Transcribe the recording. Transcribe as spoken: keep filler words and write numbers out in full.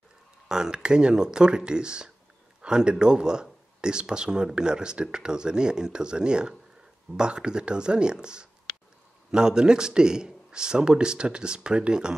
And Kenyan authorities handed over this person who had been arrested to Tanzania in Tanzania back to the Tanzanians. Now the next day, somebody started spreading a